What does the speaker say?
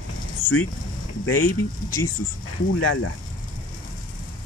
Sweet Baby Jesus, Ooh La La.